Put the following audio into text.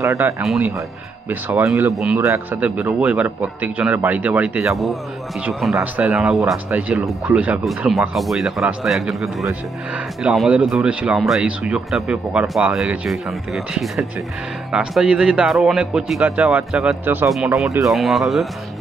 খেলাটা এমনই হয়। বেশ সবাই মিলে বন্ধুরা একসাথে বেরোবো, এবার প্রত্যেকজনের বাড়িতে বাড়িতে যাব, কিছুক্ষণ রাস্তায় দাঁড়াবো, রাস্তায় যে লোকগুলো যাবে ওদের মাখাবো। এই দেখো রাস্তায় একজনকে ধরেছে, এরা আমাদেরও ধরেছিল, আমরা এই সুযোগটা পেয়ে পকার পা হয়ে গেছে ওইখান থেকে, ঠিক আছে। রাস্তায় যেতে যেতে আরও অনেক কচি কাঁচা বাচ্চা কাচ্চা সব মোটামুটি রং মাখাবে।